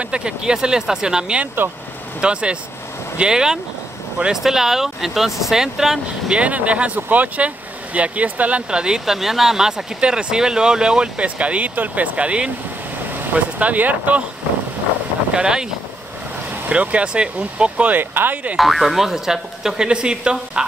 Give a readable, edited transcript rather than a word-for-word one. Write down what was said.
Cuenta que aquí es el estacionamiento. Entonces llegan por este lado, entonces entran, vienen, dejan su coche y aquí está la entradita. Mira nada más, aquí te recibe luego, luego el pescadito, el pescadín. Pues está abierto. Ah, caray, creo que hace un poco de aire. Nos podemos echar un poquito gelecito.